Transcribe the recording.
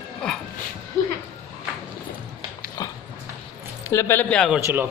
ले पहले प्यार करो, चलो।